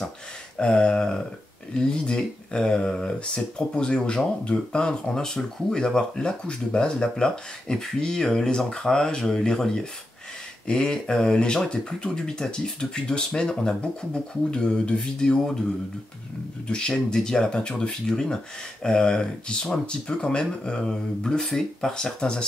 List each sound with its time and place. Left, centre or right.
0.6 s speech: centre
16.6 s speech: centre